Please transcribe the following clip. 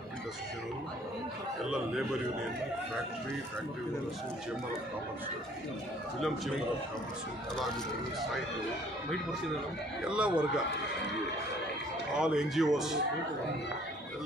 Association, ಎಲ್ಲ labour union, factory owners, chamber of commerce, film chamber of commerce, ಕಲಾವಿದರು, ಸಾಹಿತಿಗಳು, ಎಲ್ಲ ವರ್ಗ, ಆಲ್ NGOs.